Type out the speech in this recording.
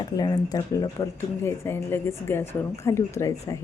टाकल्यानंतर आपल्याला परतून घ्यायचं आहे आणि लगेच गॅसवरून खाली उतरायचं आहे.